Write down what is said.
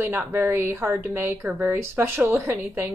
Not very hard to make or very special or anything.